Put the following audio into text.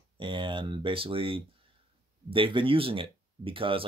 And basically, they've been using it because,